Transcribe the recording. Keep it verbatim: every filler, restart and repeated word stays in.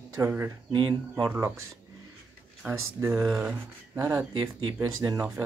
Victorine Morlocks. As the narrative deepens, the novel.